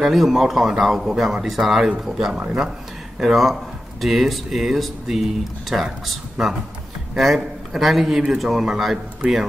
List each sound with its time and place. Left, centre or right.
0.0 s speech: centre
2.3 s speech: right
3.2 s a man's voice: centre